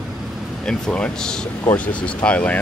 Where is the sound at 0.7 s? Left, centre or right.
Centre.